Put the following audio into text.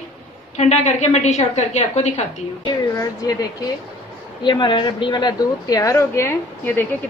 ठंडा करके मैं डिश आउट करके आपको दिखाती हूँ। व्यूअर्स, ये देखिए, ये हमारा रबड़ी वाला दूध तैयार हो गया है। ये देखिए।